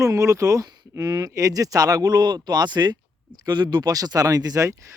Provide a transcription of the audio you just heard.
মূলত এর যে চারাগুলো তো আছে, কেউ যদি দুপাশে চারা নিতে চায়।